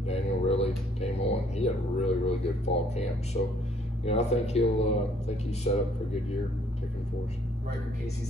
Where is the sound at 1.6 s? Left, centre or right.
Centre.